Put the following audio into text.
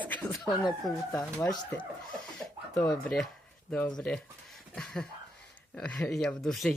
Сказав на ковта, бачите? Добре, добре. Я буду вже.